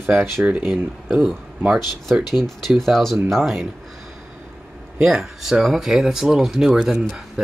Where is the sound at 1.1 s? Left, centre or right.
Centre.